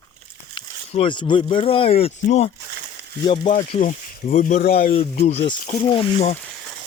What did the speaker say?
Щось вибирають, але я бачу, вибирають дуже скромно.